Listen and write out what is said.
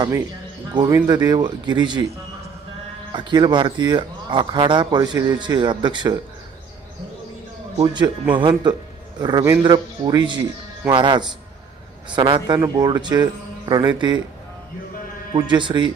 स्वामी गोविंददेव गिरीजी, अखिल भारतीय आखाडा परिषदेचे अध्यक्ष पूज्य महंत रवींद्र पुरीजी महाराज, सनातन बोर्डचे प्रणेते पूज्य श्री.